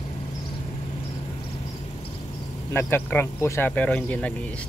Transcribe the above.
Nagka-crank po siya pero hindi nag.